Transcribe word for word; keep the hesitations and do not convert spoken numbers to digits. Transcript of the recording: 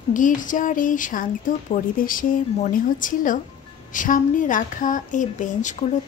গির্জার এই শান্ত পরিবেশে মনে হচ্ছিল সামনে রাখা এই বেঞ্চগুলো।